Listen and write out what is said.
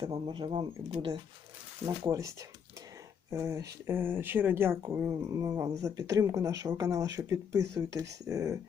Може, вам і буде на користь. Щиро дякую вам за підтримку нашого каналу, що підписуєтесь.